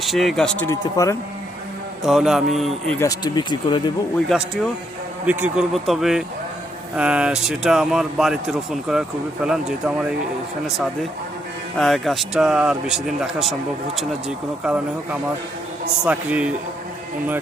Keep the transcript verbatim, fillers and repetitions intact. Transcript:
এসে গাছটি নিতে পারেন, তাহলে আমি এই গাছটি বিক্রি করে দেব। ওই গাছটিও বিক্রি করব, তবে সেটা আমার বাড়িতে রোপণ করার খুবই ফেলান, যেহেতু আমার এখানে ছাদে গাছটা আর বেশি দিন রাখা সম্ভব হচ্ছে না, যে কোনো কারণে হোক আমার চাকরি অন্য।